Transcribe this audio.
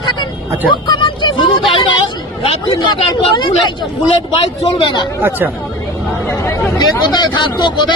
আচ্ছা। শুধু তাই নয়, রাত্রি 9টার পর বুলেট বাইক চলবে না। আচ্ছা। কে কোথায় থাকতো, কোথায়।